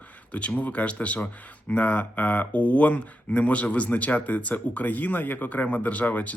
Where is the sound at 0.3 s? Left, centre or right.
Left.